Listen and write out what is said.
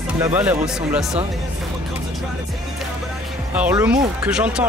La balle, elle ressemble à ça. Alors le mot que j'entends